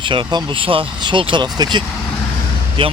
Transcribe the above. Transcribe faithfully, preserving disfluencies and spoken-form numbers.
Çarpan bu sağ sol taraftaki.